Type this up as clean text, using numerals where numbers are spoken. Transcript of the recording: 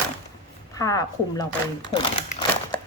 ผ้าคลุมเราไปห่ม